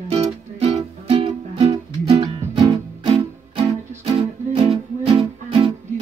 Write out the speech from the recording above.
Think about you. I just can't live without you.